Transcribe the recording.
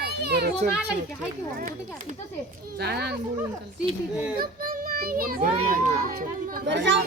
बरं, चल चल. बरं नाही, चल. बरं जाऊ.